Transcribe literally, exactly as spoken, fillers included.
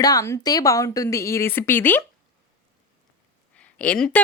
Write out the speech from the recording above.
అంతే బాగుంటుంది ఈ రెసిపీది. ఎంత.